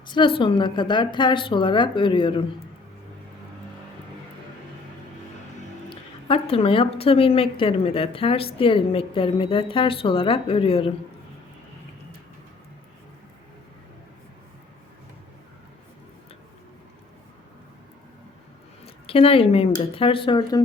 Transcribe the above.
Sıra sonuna kadar ters olarak örüyorum. Arttırma yaptığım ilmeklerimi de ters, diğer ilmeklerimi de ters olarak örüyorum. Kenar ilmeğimi de ters ördüm.